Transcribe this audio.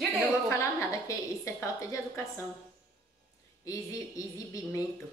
Eu não vou falar nada, que isso é falta de educação. Exibimento.